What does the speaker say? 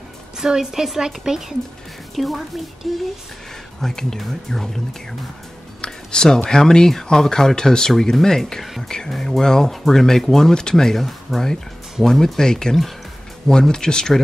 So it tastes like bacon. Do you want me to do this? I can do it. You're holding the camera. So how many avocado toasts are we going to make? Okay, well, we're going to make one with tomato, right? One with bacon, one with just straight